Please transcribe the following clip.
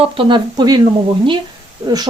Тобто на повільному вогні, щоб